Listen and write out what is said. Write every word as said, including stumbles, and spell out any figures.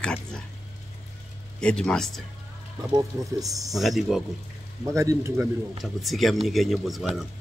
Kadza, headmaster. Baba of Prophecy. Makadii kwako? Makadii, mutungamiri wangu? Takutsikai munyika yenyu Botswana.